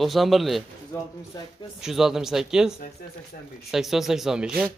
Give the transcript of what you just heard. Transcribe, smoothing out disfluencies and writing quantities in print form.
91lik 368 368 80 85. 80 85.